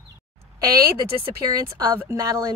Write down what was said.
A, The Disappearance of Madeleine